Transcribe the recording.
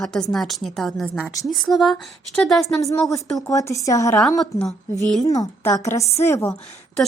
Багатозначні та однозначні слова, що дасть нам змогу спілкуватися грамотно, вільно та красиво. Тож